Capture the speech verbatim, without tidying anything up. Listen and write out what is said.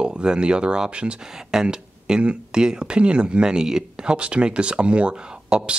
Than the other options, and in the opinion of many, it helps to make this a more upscale.